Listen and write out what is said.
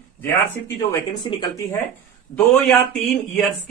जेआरशिप की जो वैकेंसी निकलती है 2 या 3 इयर्स।